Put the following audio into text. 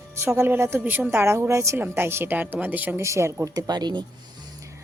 সকালবেলা তো ভীষণ তাড়াহুড়ায় ছিলাম, তাই সেটা আর তোমাদের সঙ্গে শেয়ার করতে পারিনি।